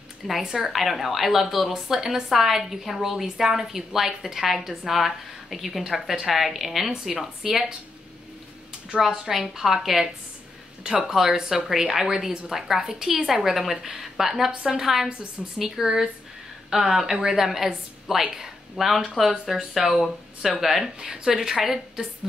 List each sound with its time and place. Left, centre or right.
0.3 s a woman's voice: centre
8.9 s a woman's voice: centre
14.5 s a woman's voice: right
14.8 s a woman's voice: centre
20.8 s a woman's voice: centre